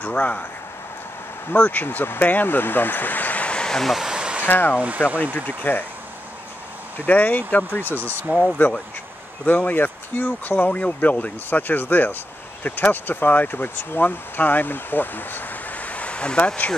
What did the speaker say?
Dry. Merchants abandoned Dumfries, and the town fell into decay. Today, Dumfries is a small village with only a few colonial buildings such as this to testify to its one-time importance. And that's your